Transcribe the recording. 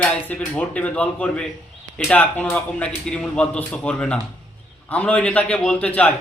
আইএসএফের ভোট দেবে, দল করবে, এটা কোনো রকম নাকি তৃণমূল বরদাস্ত করবে না। আমরা ওই নেতাকে বলতে চাই।